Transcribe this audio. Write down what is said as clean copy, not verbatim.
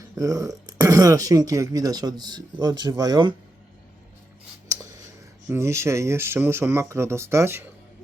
Roślinki, jak widać, odżywają. Dzisiaj jeszcze muszą makro dostać.